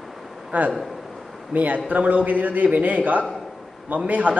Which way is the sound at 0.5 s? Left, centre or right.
Right.